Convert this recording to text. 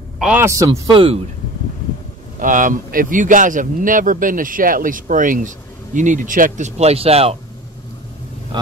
Awesome food. If you guys have never been to Shatley Springs, you need to check this place out.